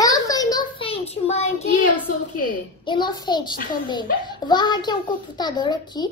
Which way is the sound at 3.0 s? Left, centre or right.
Centre.